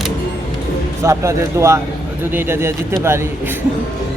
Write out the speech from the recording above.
তো আপনাদের দোয়া যদি এটা দিয়ে জিততে পারি।